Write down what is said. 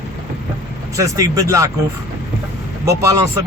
Przez tych bydlaków, bo palą sobie.